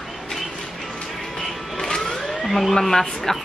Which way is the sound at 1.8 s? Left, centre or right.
Left.